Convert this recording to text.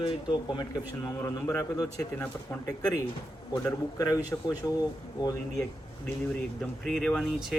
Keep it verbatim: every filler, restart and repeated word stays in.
હોય તો કોમેન્ટ કેપ્શનમાં અમારો નંબર આપેલો છે, તેના પર કોન્ટેક્ટ કરી ઓર્ડર બુક કરાવી શકો છો. All India delivery એકદમ ફ્રી રહેવાની છે.